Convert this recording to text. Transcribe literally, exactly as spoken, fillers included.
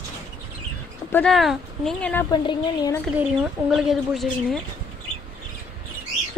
அப்போ தான் நீங்கள் என்ன பண்ணுறீங்கன்னு எனக்கு தெரியும், உங்களுக்கு எது பிடிச்சிருக்குன்னு.